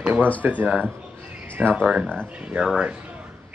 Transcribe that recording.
It was 59. It's now 39. Yeah, right.